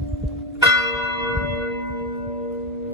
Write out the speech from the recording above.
(no speech)